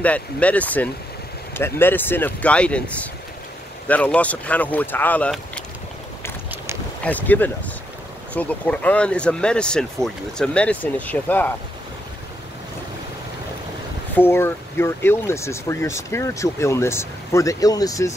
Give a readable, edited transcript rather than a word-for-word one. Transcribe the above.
That medicine of guidance that Allah subhanahu wa ta'ala has given us. So the Quran is a medicine for you. It's a medicine, it's shifa for your illnesses, for your spiritual illness, for the illnesses.